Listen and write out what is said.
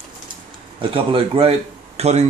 A couple of great cutting